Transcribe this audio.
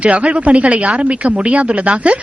அகழ்வு பணிகளை ஆரம்பிக்க முடியாதுள்ளதாக.